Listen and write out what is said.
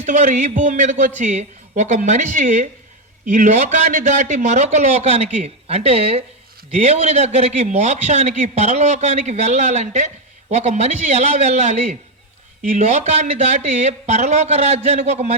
వారు ఈ భూమి మీదకి వచ్చి ఒక మనిషి ఈ లోకాన్ని దాటి మరొక లోకానికి, అంటే దేవుని దగ్గరికి, మోక్షానికి, పరలోకానికి వెళ్ళాలంటే ఒక మనిషి ఎలా వెళ్ళాలి? ఈ లోకాన్ని దాటి పరలోక రాజ్యానికి ఒక మనిషి.